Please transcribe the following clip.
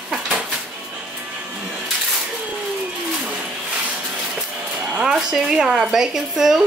Oh shit, we have our bacon too.